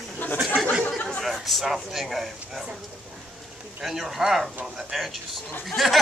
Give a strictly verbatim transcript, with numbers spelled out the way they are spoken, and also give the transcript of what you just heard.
Like something I have never. And you're hard on the edges, too.